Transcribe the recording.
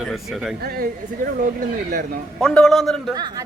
സിജോയുടെ വ്ളോഗിലൊന്നും ഇല്ലായിരുന്നോ? ഉണ്ട്, അവള് വന്നിട്ടുണ്ട്.